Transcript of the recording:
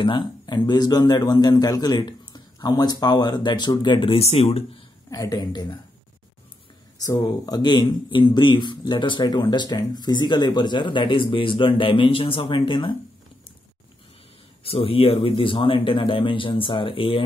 And based on that one can calculate how much power that should get received at antenna. So again, in brief, let us try to understand physical aperture, that is based on dimensions of antenna. So here with this horn antenna, dimensions are A.